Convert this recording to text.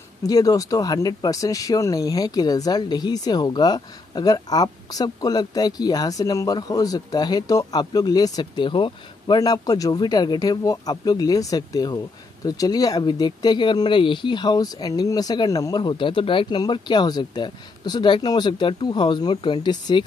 ये दोस्तों 100% श्योर नहीं है कि रिजल्ट यही से होगा। अगर आप सबको लगता है कि यहाँ से नंबर हो सकता है तो आप लोग ले सकते हो, वरना आपका जो भी टारगेट है वो आप लोग ले सकते हो। तो चलिए अभी देखते हैं कि अगर मेरा यही हाउस एंडिंग में से अगर नंबर होता है तो डायरेक्ट नंबर क्या हो सकता है। दोस्तों डायरेक्ट नंबर हो सकता है 2 हाउस में 26।